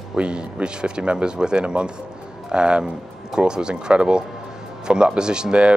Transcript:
We reached 50 members within a month. Growth was incredible. From that position there,